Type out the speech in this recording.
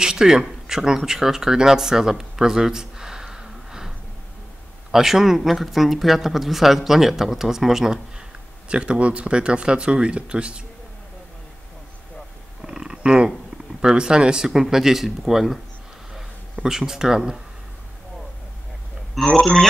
4. Черных очень хорошие координаты сразу образуются. А еще у меня как-то неприятно подвисает планета. Вот, возможно, те, кто будут смотреть трансляцию, увидят. То есть, ну, провисание секунд на 10 буквально. Очень странно. Ну вот у меня.